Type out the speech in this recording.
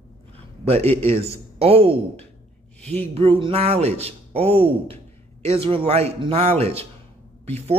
But it is old Hebrew knowledge, old Israelite knowledge. Before